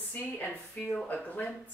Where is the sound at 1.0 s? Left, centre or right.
Left.